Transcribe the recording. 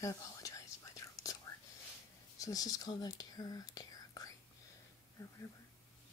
I apologize, my throat's sore. So this is called the Kira Kira Crate or whatever.